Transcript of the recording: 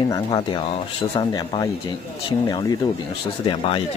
南瓜条13.8一斤，清凉绿豆饼14.8一斤。